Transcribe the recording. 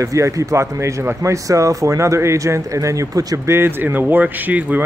VIP Platinum agent like myself or another agent, and then you put your bids in the worksheet. We